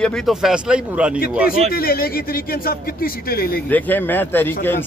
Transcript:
अभी तो फैसला ही पूरा नहीं हुआ। कितनी सीटें ले लेगी तहरीक इंसाफ, कितनी सीटें ले लेगी? देखें, मैं तहरीक।